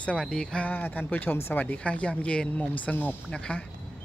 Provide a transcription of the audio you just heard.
สวัสดีค่ะท่านผู้ชมสวัสดีค่ะยามเย็นมุมสงบนะคะ